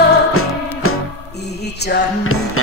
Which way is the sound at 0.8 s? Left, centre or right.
Left.